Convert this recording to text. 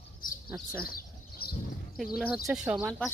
আচ্ছা, এগুলো হচ্ছে সমান।